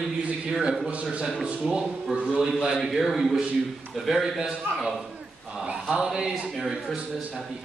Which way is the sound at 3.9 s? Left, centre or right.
Centre.